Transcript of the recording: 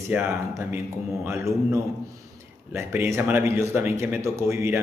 También como alumno, la experiencia maravillosa también que me tocó vivir a